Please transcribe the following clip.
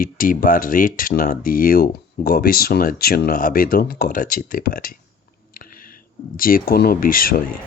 বা রেট না দিয়েও গবেষণার জন্য আবেদন করা যেতে পারে, যে কোনো বিষয়ে।